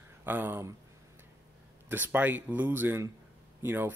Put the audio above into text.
Despite losing, you know,